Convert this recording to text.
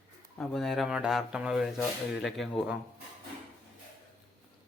അപ്പോൾ നേരെ നമ്മൾ ഡയറക്റ്റ് നമ്മളെ ഇതിലേക്ക് അങ്ങ് പോകാം.